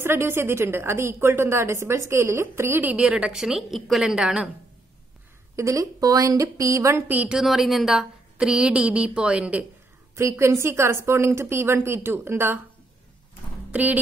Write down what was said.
Reduce ചെയ്തിട്ടുണ്ട്. അത് equal to എന്താ? ഡെസിബിൾ സ്കെയിലിൽ 3 dB റിഡക്ഷന് equivalent ആണ്. ഇതിൽ point P1 P2 എന്ന് പറയുന്നത് എന്താ? 3 dB point. Frequency corresponding to P1 P2 എന്താ? 3.